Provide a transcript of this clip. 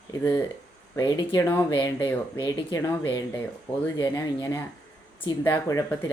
ഇത് മേടിക്കണോ വേണ്ടയോ, മേടിക്കണോ വേണ്ടയോ, പൊതുജനം ഇങ്ങനെ ചിന്താക്കുഴപ്പത്തിൽ.